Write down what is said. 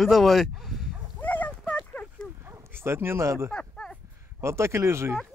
Ну давай. Я спать хочу. Встать не надо. Вот так и лежи.